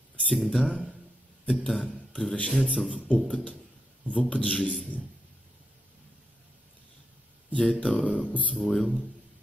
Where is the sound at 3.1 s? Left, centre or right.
Left.